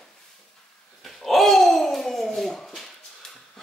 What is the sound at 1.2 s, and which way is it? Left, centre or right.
A child's voice, centre.